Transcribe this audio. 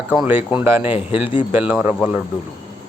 పాకం లేకుండానే హెల్దీ బెల్లం రవ్వ లడ్డూలు.